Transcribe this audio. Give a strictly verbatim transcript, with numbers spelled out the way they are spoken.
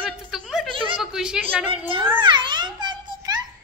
ಇವತ್ತು ತುಂಬ ತುಂಬ ಖುಷಿ. ನಾನು ಮೂರು.